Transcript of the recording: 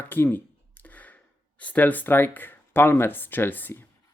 Hakimi. Stealth Strike Palmer z Chelsea.